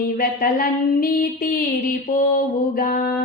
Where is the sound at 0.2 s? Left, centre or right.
Left.